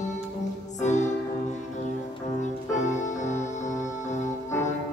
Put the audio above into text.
So many.